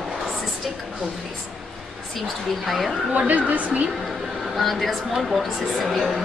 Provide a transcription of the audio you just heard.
Cystic ovaries seems to be higher. What does this mean? There are small water cysts in the